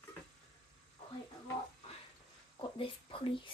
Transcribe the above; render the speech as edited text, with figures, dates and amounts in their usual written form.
Quite a lot. Got this police.